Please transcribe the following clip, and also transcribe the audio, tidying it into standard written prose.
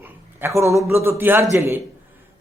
এখন অনুব্রত তিহার জেলে।